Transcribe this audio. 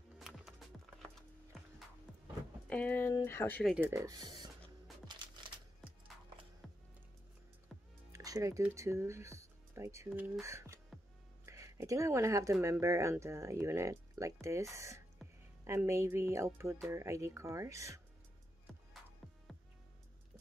And how should I do this? Should I do twos by twos? I think I want to have the member on the unit like this, and maybe I'll put their ID cards.